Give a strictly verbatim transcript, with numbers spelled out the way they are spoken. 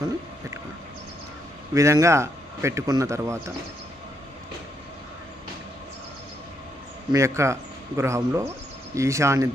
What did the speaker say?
పెట్టుకోండి. విధంగా పెట్టుకున్న తర్వాత మీ యొక్క గృహంలో ఈశాన్య.